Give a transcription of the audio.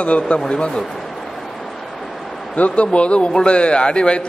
நிறுத்த முடியுமோ நிறுத்தும். நிறுத்தும் போது உங்களுடைய அடி வயிற்று.